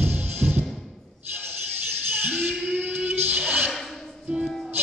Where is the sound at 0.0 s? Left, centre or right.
Right.